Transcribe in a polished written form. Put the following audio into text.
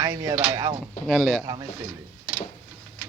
มีอะไรเอ้า นั่นแหละ ทำให้เสร็จเลย